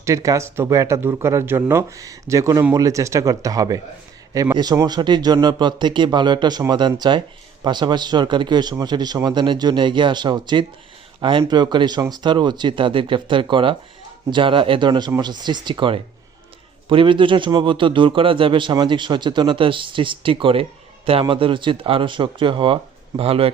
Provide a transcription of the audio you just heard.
কাজ, তবু এটা দূর করার জন্য যে কোনো মূল্যে চেষ্টা করতে হবে। এই সমস্যাটির জন্য প্রত্যেকেই ভালো একটা সমাধান চায়। পাশাপাশি সরকারকেও এই সমস্যাটির সমাধানের জন্য এগিয়ে আসা উচিত। আইন প্রয়োগকারী সংস্থারও উচিত তাদের গ্রেফতার করা, যারা এ ধরনের সমস্যা সৃষ্টি করে। পরিবেশ দূষণ সম্ভবত দূর করা যাবে সামাজিক সচেতনতা সৃষ্টি করে। তাই আমাদের উচিত আরও সক্রিয় হওয়া, ভালো।